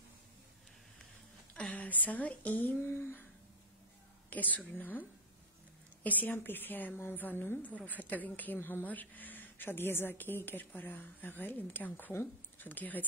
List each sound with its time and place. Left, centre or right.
1.5 s speech: centre
4.3 s a woman's voice: left
6.0 s a woman's voice: left